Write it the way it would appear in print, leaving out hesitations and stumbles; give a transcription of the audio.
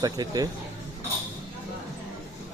খেতে।